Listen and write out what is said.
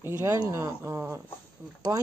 И реально.